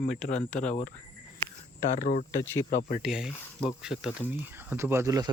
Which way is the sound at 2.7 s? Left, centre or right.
Left.